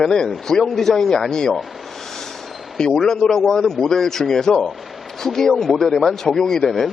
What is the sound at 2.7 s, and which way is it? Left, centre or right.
A man's voice, centre.